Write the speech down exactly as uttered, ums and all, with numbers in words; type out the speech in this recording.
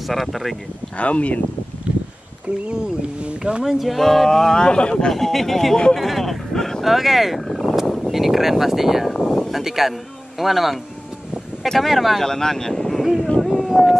Sarata Reggae. Amin. Ku ingin kau menjadi. Oke. Ini keren pastinya. Nantikan. Yang mana, Mang? Eh, kamera, Mang. Jalanannya.